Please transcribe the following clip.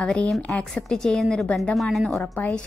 അവരെയും ആക്സെപ്റ്റ് ചെയ്യുന്നൊരു ബന്ധമാണെന്ന് ഉറപ്പായ.